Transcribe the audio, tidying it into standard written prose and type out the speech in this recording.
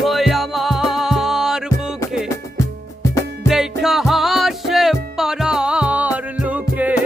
আমার বুকে, দেখা হাসে পাড়ার লোকে।